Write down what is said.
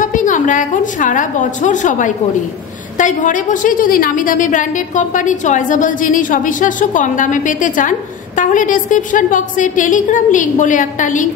Shopping আমরা এখন সারা বছর সবাই করি, তাই ঘরে বসেই যদি নামি দামি ব্র্যান্ডেড কোম্পানি চয়েসেবল জিনিস অবিশ্বাস্য কম দামে পেতে চান, তাহলে ডেসক্রিপশন বক্সে টেলিগ্রাম লিঙ্ক বলে একটা লিঙ্ক।